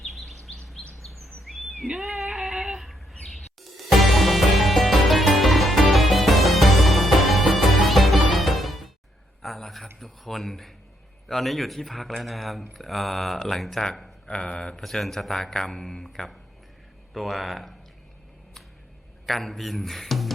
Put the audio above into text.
เอาละครับทุกคน ตอนนี้อยู่ที่พักแล้วนะครับหลังจากเผชิญชะตากรรมกับตัว การบิน